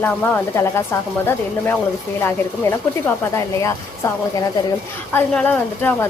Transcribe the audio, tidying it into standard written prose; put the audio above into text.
இல்லாமல் வந்து டெலகாஸ்ட் ஆகும்போது அது இன்னுமே அவங்களுக்கு ஃபீல் ஆகியிருக்கும். ஏன்னா குட்டி பாப்பா தான் இல்லையா? ஸோ அவங்களுக்கு என்ன தெரியும்? அதனால வந்துட்டு அவங்க.